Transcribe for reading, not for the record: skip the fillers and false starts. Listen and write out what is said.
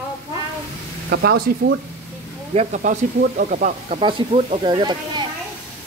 กะเพราซีฟู้ด You have กะเพราซีฟู้ด Oh, กะเพราซีฟู้ด Okay, I get.